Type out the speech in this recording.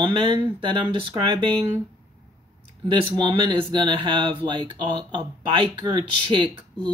Woman that I'm describing, this woman is gonna have like a biker chick